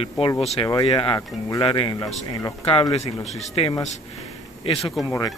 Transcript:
El polvo se vaya a acumular en los cables, en los sistemas. Eso como